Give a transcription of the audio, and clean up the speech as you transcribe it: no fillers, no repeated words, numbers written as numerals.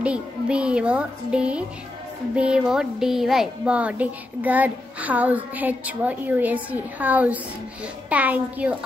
B O D B O D Y body. Girl house H O U S E house. Thank you.